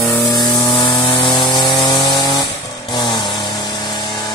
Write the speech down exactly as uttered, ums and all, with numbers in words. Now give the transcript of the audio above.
(no speech)